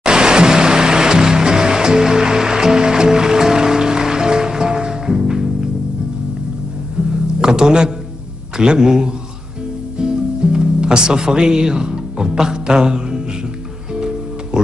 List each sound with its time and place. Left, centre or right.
0.0 s music: centre
7.0 s music: right
7.4 s a man's voice: centre
13.9 s music: centre